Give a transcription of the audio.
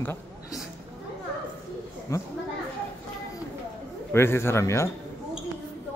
응? 왜 세 사람이야?